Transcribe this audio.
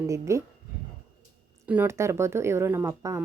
ಬಂದಿದ್ವಿ. ನೋಡ್ತಾ ಇರ್ಬೋದು, ಇವರು ನಮ್ಮ ಅಪ್ಪ.